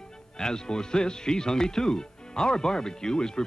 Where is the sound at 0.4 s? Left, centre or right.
Centre.